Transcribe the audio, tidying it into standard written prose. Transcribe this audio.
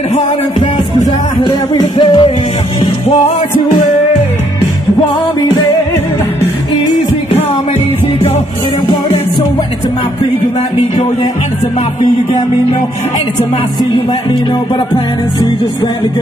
Hard and fast 'cause I had everything. Walked away, you want me then. Easy come and easy go. It ain't work so anytime I feel you let me go. Yeah, anytime I feel you get me no. Anytime I see you let me know. But I plan and see just let me go.